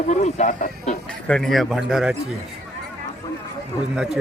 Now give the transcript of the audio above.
जात असतं. ठिकाणी या भंडाराची भोजनाची.